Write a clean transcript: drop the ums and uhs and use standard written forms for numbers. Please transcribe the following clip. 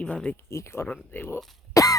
কীভাবে কী করন দেব।